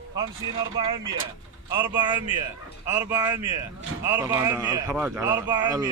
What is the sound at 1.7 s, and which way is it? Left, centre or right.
Speech, centre.